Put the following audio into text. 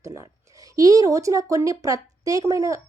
ఈ రోజున కొన్ని ప్రత్యేకమైన